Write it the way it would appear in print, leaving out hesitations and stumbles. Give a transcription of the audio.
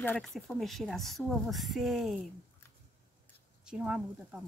Na hora que você for mexer na sua, você tira uma muda pra